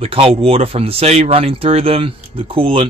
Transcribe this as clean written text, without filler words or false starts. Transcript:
The cold water from the sea running through them, the coolant